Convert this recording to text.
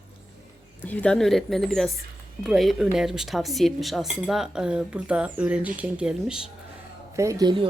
Hivda'nın öğretmeni biraz burayı önermiş, tavsiye etmiş aslında. Burada öğrenciyken gelmiş ve geliyor.